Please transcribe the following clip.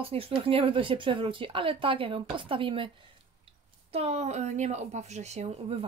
Mocniej szturchniemy, to się przewróci, ale tak jak ją postawimy, to nie ma obaw, że się wywali.